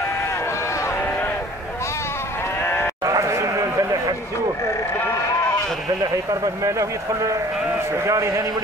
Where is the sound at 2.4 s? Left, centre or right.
Left.